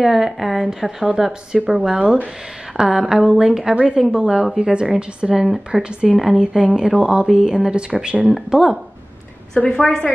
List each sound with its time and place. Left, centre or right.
0.0 s a woman's voice: centre
8.3 s speech: centre
9.6 s a woman's voice: centre